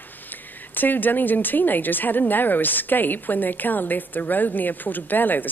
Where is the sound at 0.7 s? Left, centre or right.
Left.